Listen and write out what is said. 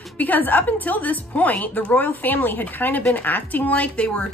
Because up until this point, the royal family had kind of been acting like they were